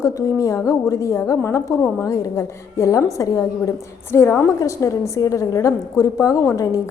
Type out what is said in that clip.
தூய்மையாக, உறுதியாக, மனப்பூர்வமாக இருங்கள். எல்லாம் சரியாகிவிடும். ஸ்ரீ ராமகிருஷ்ணரின் சீடர்களிடம் குறிப்பாக ஒன்றை நீ